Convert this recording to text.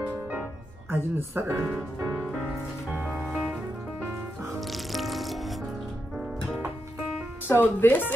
I didn't stutter. So this